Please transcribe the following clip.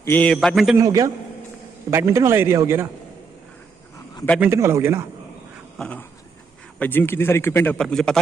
ये बैडमिंटन हो गया, बैडमिंटन वाला एरिया हो गया ना, बैडमिंटन वाला हो गया ना। हाँ भाई, जिम की इतनी सारी इक्विपमेंट है पर मुझे पता।